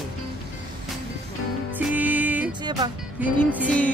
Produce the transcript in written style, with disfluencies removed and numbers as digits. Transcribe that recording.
김치. 김치 해봐. 김치.